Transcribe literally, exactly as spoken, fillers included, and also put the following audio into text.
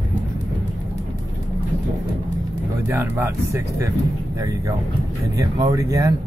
Go down about six fifty. There you go. And hit mode again.